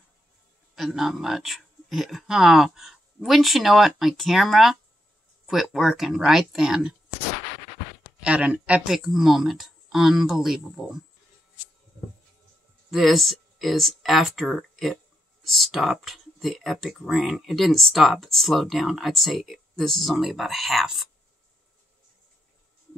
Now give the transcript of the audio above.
But not much. Oh, wouldn't you know it, my camera quit working right then. At an epic moment. Unbelievable. This is after it stopped the epic rain. It didn't stop, it slowed down. I'd say this is only about half.